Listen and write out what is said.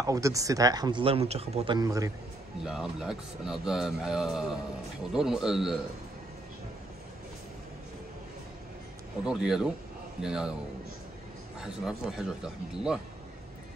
أو ضد استدعاء حمد الله المنتخب الوطني المغربي؟ لا بالعكس، أنا مع الحضور ديالو، لأن حيت نعرفوا حاجة وحده، حمد الله.